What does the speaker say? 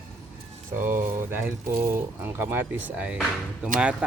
So dahil po ang kamatis ay tumataas.